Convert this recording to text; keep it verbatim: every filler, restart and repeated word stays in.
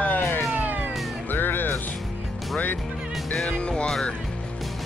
There it is, right in the water.